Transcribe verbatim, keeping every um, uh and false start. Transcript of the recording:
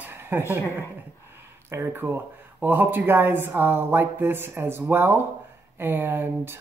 Sure. Very cool. Well, I hope you guys uh, like this as well. And